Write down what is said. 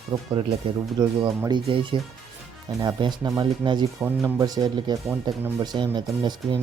Proper એટલે કે રૂબરૂ જોવા મળી જાય છે. અને આ ભેંસના માલિકના જે ફોન નંબર છે, એટલે કે કોન્ટેક નંબર છે, એ મેં તમને સ્ક્રીન.